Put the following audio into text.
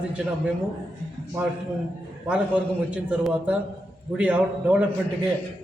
సాధించిన మేము మా పాలకవర్గం వచ్చిన తర్వాత గుడి డెవలప్మెంట్కే.